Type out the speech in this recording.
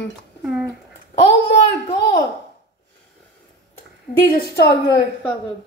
Oh my god. These are so good. So good.